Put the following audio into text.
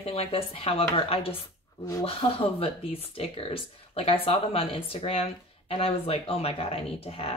Like this. However, I just love these stickers. Like, I saw them on Instagram and I was like, oh my God, I need to have.